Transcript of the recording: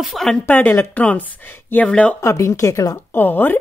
Unpaired electrons எவ்வளோ அப்படின்னு கேட்கலாம். ஆர்.